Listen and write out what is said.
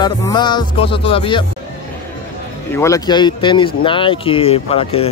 Más cosas todavía. Igual aquí hay tenis Nike para que